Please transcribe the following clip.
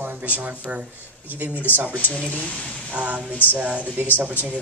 And Bjorn for giving me this opportunity. It's the biggest opportunity.